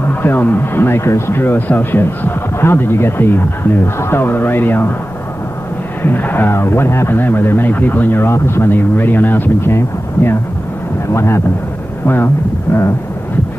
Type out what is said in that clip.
Filmmakers, Drew Associates. How did you get the news? Just over the radio. What happened then? Were there many people in your office when the radio announcement came? Yeah. And what happened? Well,